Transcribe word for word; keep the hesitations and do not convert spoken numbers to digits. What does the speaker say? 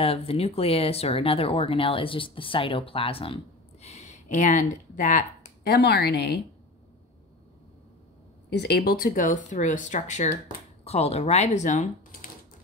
Of the nucleus or another organelle is just the cytoplasm. And that m R N A is able to go through a structure called a ribosome.